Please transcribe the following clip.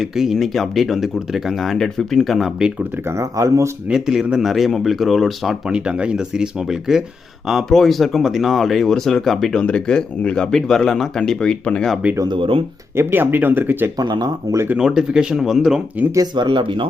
இன்றைக்கி அப்டேட் வந்து கொடுத்துருக்காங்க. ஆண்ட்ராய்ட் 15க்கான அப்டேட் கொடுத்துருக்காங்க. ஆல்மோஸ்ட் நேற்றிலிருந்து நிறைய மொபைலுக்கு role out start பண்ணிட்டாங்க இந்த சீரிஸ் மொபைலுக்கு. ப்ரோ யூசருக்கும் பார்த்தீங்கன்னா ஆல்ரெடி ஒரு சிலருக்கு அப்டேட் வந்திருக்கு. உங்களுக்கு அப்டேட் வரலன்னா கண்டிப்பாக வெயிட் பண்ணுங்கள், அப்டேட் வந்து வரும். எப்படி அப்டேட் வந்திருக்கு செக் பண்ணலன்னா உங்களுக்கு நோட்டிஃபிகேஷன் வந்துடும். இன்கேஸ் வரல அப்படின்னா.